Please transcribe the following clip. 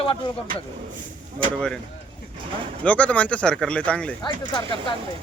वाटोळ करू सगळं. बरोबर आहे. लोक तर म्हणतात सरकार लय चांगले. काय ते सरकार चांगलं आहे.